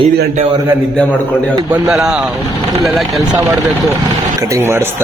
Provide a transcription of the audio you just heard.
5 ಗಂಟೆವರೆಗೆ ನಿದ್ದೆ ಮಾಡ್ಕೊಂಡು ಬಂದಲ್ಲ, ಫುಲ್ ಎಲ್ಲ ಕೆಲಸ ಮಾಡಬೇಕು. ಕಟಿಂಗ್ ಮಾಡಿಸ್ತಾ.